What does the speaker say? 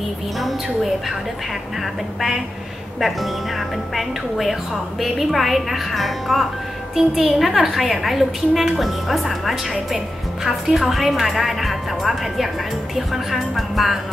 Venom Two Way Powder Pack นะคะ เป็นแป้งแบบนี้นะคะ เป็นแป้ง Two Way ของ Baby Bright นะคะ ก็จริงๆ ถ้าเกิดใครอยากได้ลุคที่แน่นกว่านี้ก็สามารถใช้เป็นพัฟที่เขาให้มาได้นะคะ แต่ว่าแพทอยากได้ลุคที่ค่อนข้างบางๆ